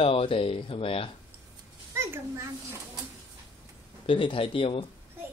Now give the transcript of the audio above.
我哋係咪啊？不如咁啱睇啊！俾你睇啲好冇？